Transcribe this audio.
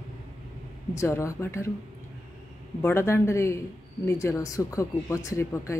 ଜ୍ୱର ହେବାଠାରୁ ବଡ଼ଦାଣ୍ଡରେ ନିଜର ସୁଖକୁ ପଛରେ ପକାଇ।